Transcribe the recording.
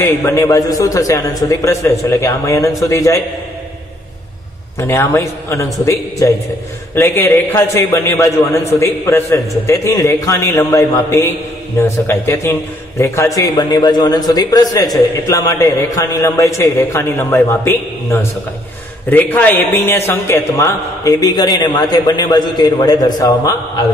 એ બંને બાજુ શું થશે? અનંત સુધી પ્રસરે છે. એટલે કે આમાં અનંત સુધી જાય અને આમાં અનંત સુધી જાય છે. એટલે કે રેખા છે એ બંને બાજુ અનંત સુધી પ્રસરેલ છે, તેથી રેખાની લંબાઈ માપી ન શકાય. તેથી રેખા છે એ બંને બાજુ અનંત સુધી પ્રસરે છે, એટલા માટે રેખાની લંબાઈ છે એ રેખાની લંબાઈ માપી ન શકાય. રેખા એબી ને સંકેતમાં એબી કરીને માથે બંને બાજુ તીર વડે દર્શાવવામાં આવે.